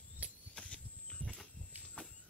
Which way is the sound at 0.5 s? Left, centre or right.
Left.